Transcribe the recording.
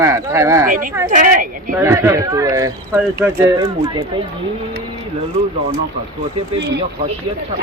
Thaij mas. Peb mus ces peb ncig lawv lub zos no kom txhua thiab peb mus nyob qhov siab tshaj.